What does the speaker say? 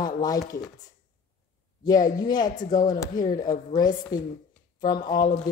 Like it. Yeah, you had to go in a period of resting from all of this.